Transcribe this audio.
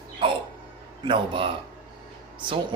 Oh, Nelba. So